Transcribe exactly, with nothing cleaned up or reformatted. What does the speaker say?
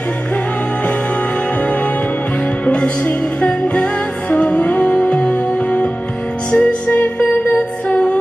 不兴奋的错误，是谁犯的错误？